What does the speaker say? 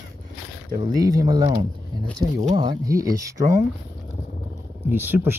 So leave him alone. And I tell you what, he is strong. He's super.